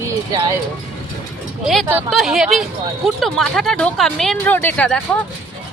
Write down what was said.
যায়। এ তোর তো হেভি কুট্টু, মাথাটা ঢোকা, মেন রোড এটা দেখো।